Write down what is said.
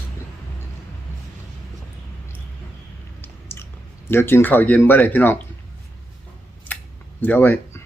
เดี๋ยวกินข้าวเย็นบ่ได้พี่น้อง เดี๋ยวไว้